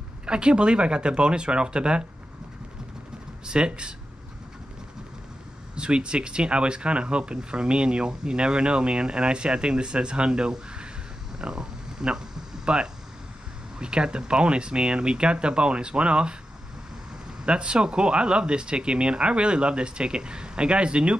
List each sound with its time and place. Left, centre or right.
0.3 s speech: right
3.4 s speech: right
5.8 s speech: right
17.5 s speech: right